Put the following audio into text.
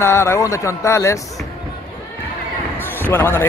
Aragón de Chontales. Sube la mano.